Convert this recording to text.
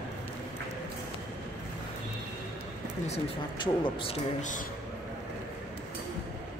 It is in fact all upstairs.